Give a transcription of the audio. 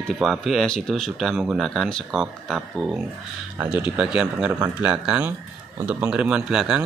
Tipe ABS itu sudah menggunakan sekok tabung. Lanjut di bagian pengereman belakang. Untuk pengiriman belakang